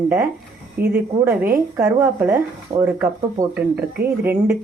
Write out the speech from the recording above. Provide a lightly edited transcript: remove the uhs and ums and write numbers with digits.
இது கூடவே கருவேப்பிலை ஒரு கப்பு போட்டுருக்கு. இது ரெண்டு.